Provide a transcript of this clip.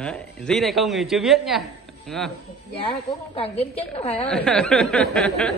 Đấy, gì này không thì chưa biết nha. Dạ cũng không cần kiểm chứng đâu thầy ơi.